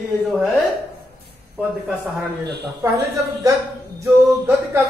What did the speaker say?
लिए जो है पद्य का सहारा लिया जाता है। पहले जब गद्य का।